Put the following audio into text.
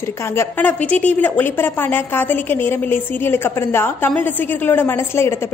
இருக்காங்க. ஆனா விஜய் டிவில ஒளிபரப்பான காதலிக்க நேரமில்லை சீரியலுக்கு அப்புறம் தான் தமிழ் ரசிகர்களோட மனசுல இடத்தை.